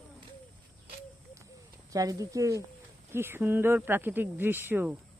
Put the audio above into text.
চারিদিকে কি সুন্দর প্রাকৃতিক দৃশ্য।